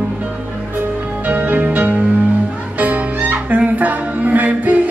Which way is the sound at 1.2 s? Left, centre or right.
Right.